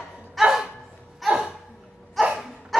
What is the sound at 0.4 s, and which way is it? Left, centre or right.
Dog, centre.